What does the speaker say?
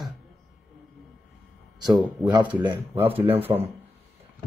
So we have to learn. We have to learn from.